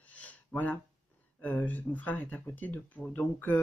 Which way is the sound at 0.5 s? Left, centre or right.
Centre.